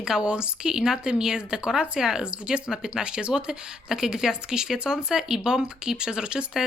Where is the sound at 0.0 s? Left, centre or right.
Right.